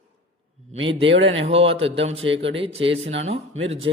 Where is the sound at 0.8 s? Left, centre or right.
Right.